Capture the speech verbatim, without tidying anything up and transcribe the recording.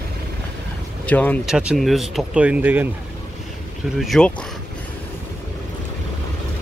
Жаан чачын өзү токтоюн деген түрү жок.